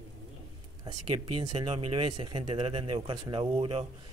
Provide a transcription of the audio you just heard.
Así que piénsenlo mil veces, gente, traten de buscarse un laburo.